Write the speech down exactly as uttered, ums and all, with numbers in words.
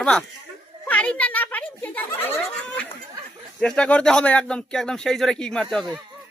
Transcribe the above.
পারবা? পারি না, না পারি কে জানে। চেষ্টা করতে হবে, একদম একদম সেই জোরে কিক মারতে হবে।